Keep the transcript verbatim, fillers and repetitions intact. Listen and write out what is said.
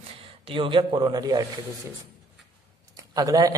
तो ये हो गया coronary artery disease. अगला है।